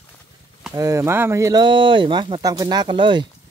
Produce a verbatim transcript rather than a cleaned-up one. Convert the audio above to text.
ເອີ ມາ ມາເຮັດເລີຍ ມາ ມາຕັ້ງເປັນໜ້າກັນເລີຍ.